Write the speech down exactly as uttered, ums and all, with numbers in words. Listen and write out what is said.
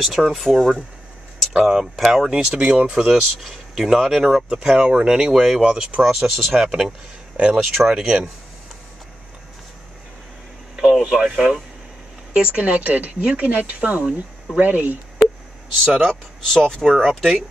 Turned forward. Um, power needs to be on for this. Do not interrupt the power in any way while this process is happening. And let's try it again. Paul's iPhone is connected. Uconnect phone ready. Set up software update.